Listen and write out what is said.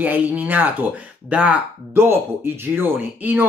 Ha eliminato da dopo i gironi in